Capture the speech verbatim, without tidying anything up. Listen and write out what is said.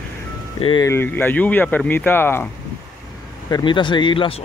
El, la lluvia permita, permita seguir las